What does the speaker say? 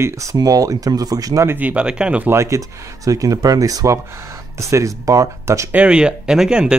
Small in terms of functionality, but I kind of like it. So you can apparently swap the status bar touch area, and again,